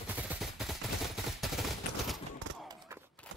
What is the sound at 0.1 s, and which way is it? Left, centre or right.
Fusillade, centre.